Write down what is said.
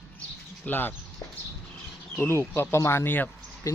ราก ตัวลูกก็ประมาณนี้ครับเป็น